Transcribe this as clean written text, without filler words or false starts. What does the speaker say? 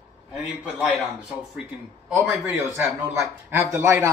I didn't even put light on this whole freaking... All my videos have no light. I have the light on.